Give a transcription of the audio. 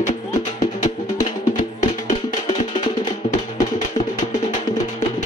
(no speech)